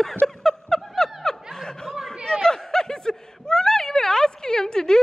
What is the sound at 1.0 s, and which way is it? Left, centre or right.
Snicker, centre.